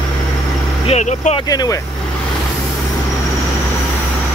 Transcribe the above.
Yeah, just park anywhere.